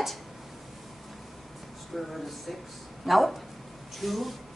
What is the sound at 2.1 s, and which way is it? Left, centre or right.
A woman's voice, centre.